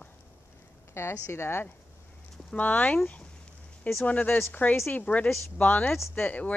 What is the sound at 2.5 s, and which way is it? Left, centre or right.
Speech, left.